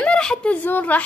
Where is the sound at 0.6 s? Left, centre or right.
Left.